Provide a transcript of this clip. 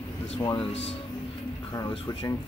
This one is currently switching.